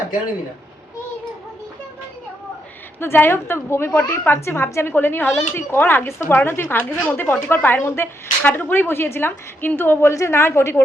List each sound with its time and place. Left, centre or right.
3.0 s speech: left